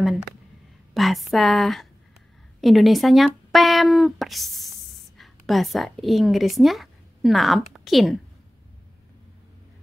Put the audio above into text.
Bahasa Indonesianya Pampers. Bahasa Inggrisnya napkin.